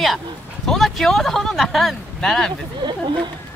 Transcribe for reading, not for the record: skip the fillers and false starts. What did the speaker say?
いや、そんな気ほどならん、ならん、別に。